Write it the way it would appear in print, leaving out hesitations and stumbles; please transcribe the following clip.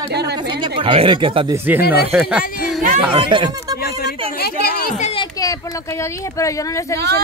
A ver, ¿qué estás diciendo? Es que dice de que por lo que yo dije, pero yo no le estoy diciendo.